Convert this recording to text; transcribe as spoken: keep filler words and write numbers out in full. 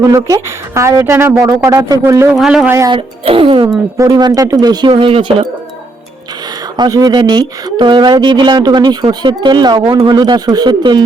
গুলোকে। আর এটা না বড় কড়াতে করলেও ভালো হয়, আর পরিমাণটা একটু বেশিও হয়ে গেছিলো, অসুবিধা নেই। তো এবারে দিয়ে দিলাম একটুখানি সর্ষের তেল, লবণ, হলুদ আর সর্ষের তেল।